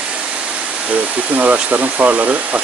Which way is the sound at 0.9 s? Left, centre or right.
Right.